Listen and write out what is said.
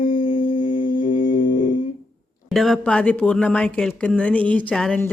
ഇടവപ്പാതി പൂർണ്ണമായി കേൾക്കുന്നതിന് ഈ ചാനലിന്റെ.